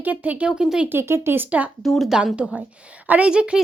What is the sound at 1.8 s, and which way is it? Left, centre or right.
Speech, centre.